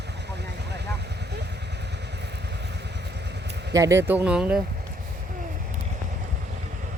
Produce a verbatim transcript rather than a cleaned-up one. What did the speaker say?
อย่าเด้อตกน้องเด้อ